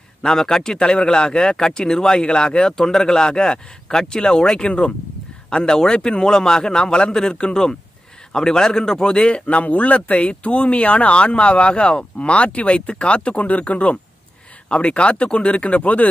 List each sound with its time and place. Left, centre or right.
0.2 s a man's voice: centre
9.2 s speech: left